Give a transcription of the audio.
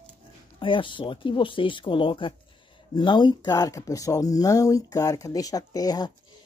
Olha só, aqui vocês colocam, não encarca, pessoal, não encarca, deixa a terra.